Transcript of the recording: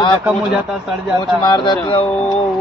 जख्म हो जाता, सड़ जाता, पूंछ मार देता वो।